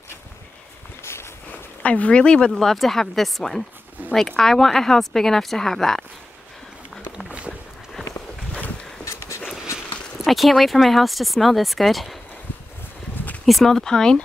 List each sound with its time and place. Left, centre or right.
1.8 s speech: left
2.6 s speech: centre
4.0 s a sound: right
4.4 s a woman's voice: centre
7.2 s boat: right
9.0 s a sound: left
10.2 s speech: centre
13.5 s a woman's voice: centre